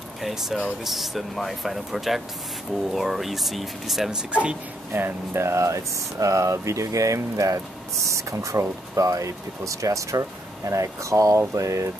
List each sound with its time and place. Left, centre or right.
0.2 s speech: centre
4.1 s speech: right
4.9 s speech: right